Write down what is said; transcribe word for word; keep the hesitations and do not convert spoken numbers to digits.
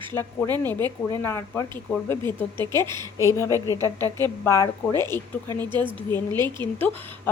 মশলা করে নেবে। করে নেওয়ার পর কি করবে, ভেতর থেকে এইভাবে গ্রেটারটাকে বার করে একটুখানি জাস্ট ধুয়ে নিলেই কিন্তু।